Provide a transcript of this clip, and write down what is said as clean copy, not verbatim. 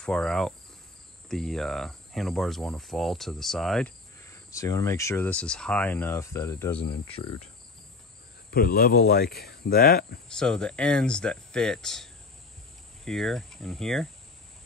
Far out, the handlebars want to fall to the side. So you want to make sure this is high enough that it doesn't intrude. Put it level like that. So the ends that fit here and here.